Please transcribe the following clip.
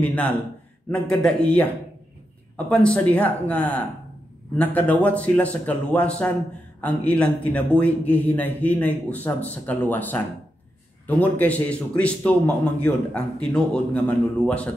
Kriminal nagkadaiya. Apan sa diha nga nakadawat sila sa kaluwasan, ang ilang kinabuhi gihinay-hinay usab sa kaluwasan. Tungod kay si Hesukristo mao man gyud ang tinuod nga manluluwas sa